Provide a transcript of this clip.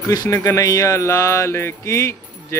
कृष्ण कन्हैया लाल की जय।